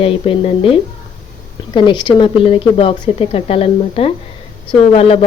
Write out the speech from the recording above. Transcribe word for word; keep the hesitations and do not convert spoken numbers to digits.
అయిపోయిందండి. ఇంకా నెక్స్ట్ మా పిల్లలకి బాక్స్ అయితే కట్టాలన్నమాట. సో వాళ్ళ.